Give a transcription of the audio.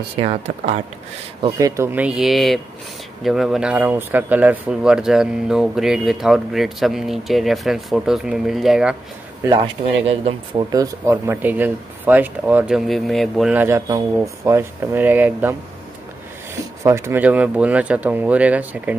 से यहाँ तक 8। ओके, तो मैं ये जो मैं बना रहा हूँ उसका colourful version, no grid, without grid सब नीचे रेफरेंस फ़ोटोज़ में मिल जाएगा। लास्ट में रहेगा एकदम फ़ोटोज़ और मटेरियल फर्स्ट, और जो भी मैं बोलना चाहता हूँ वो फर्स्ट में रहेगा एकदम। फर्स्ट में जो मैं बोलना चाहता हूँ वो रहेगा, सेकंड।